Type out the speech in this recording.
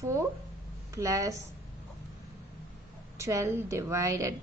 4 plus 12 divided